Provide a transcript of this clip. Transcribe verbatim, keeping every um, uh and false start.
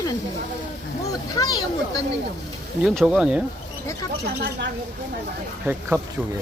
뭐 탕에 못 떴는 경우. 이건 저거 아니에요? 백합 조개. 백합 조개.